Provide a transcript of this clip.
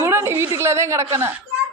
கூட நீ வீட்டுக்குள்ளதான் கிடக்கணும்.